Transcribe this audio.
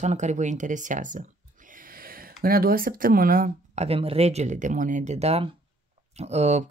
Care vă interesează. În a doua săptămână avem regele de monede, da?